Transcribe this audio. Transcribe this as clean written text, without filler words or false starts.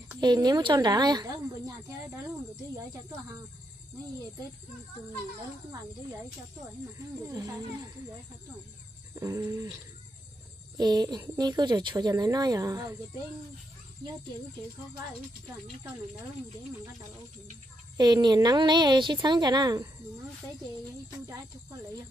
Ê nếu mà chọn đá ya. Ê, nè cứ cho cho nó nói ya. Ê, nè nắng này xí sáng cho nó.